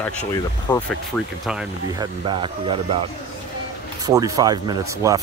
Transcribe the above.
Actually, the perfect freaking time to be heading back. We got about 45 minutes left.